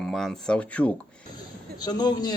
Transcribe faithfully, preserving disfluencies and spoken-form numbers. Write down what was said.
Роман Савчук. Шановні.